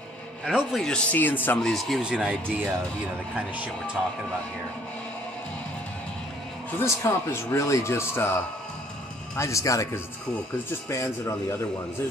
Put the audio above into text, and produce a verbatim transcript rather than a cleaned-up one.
And hopefully just seeing some of these gives you an idea of, you know, the kind of shit we're talking about here. So this comp is really just, uh, I just got it because it's cool, because it just bands it on the other ones. There's